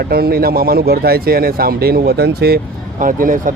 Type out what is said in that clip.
પાટણ એના મામાનું ઘર થાય છે અને સામઢીનું વતન છે. તેને.